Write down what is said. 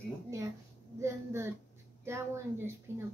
Yeah. Then that one just peanut.